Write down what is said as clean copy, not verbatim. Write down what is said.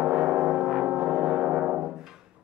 (no speech)